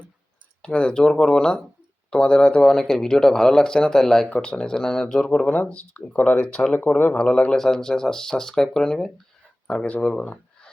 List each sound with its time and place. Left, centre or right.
0.6 s speech: centre
4.3 s speech: centre